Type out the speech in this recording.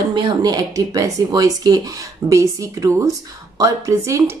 में हमने active passive voice के बेसिक रूल्स और प्रेजेंट।